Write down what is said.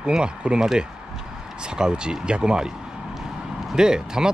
君は車で坂打ち逆回りで、たま